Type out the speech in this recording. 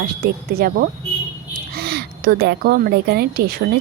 দেখতে যাব। তো দেখো আমরা এখানে স্টেশনে।